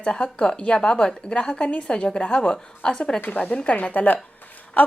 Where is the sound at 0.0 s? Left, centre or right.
Left.